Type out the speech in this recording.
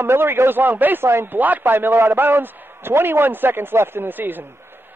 Miller, he goes long baseline, blocked by Miller out of bounds. 21 seconds left in the season.